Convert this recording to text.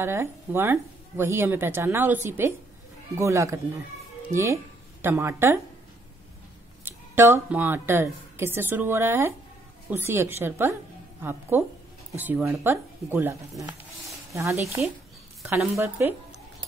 रहा है वर्ण, वही हमें पहचानना और उसी पे गोला करना है। ये टमाटर, टमाटर किससे शुरू हो रहा है, उसी अक्षर पर आपको उसी वर्ण पर गोला करना है। यहाँ देखिए खा नंबर पे।